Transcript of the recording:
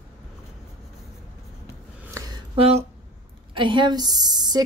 Well, I have 6